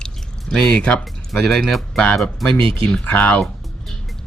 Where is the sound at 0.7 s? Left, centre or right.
Left.